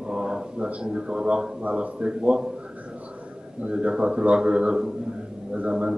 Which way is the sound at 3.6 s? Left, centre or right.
Right.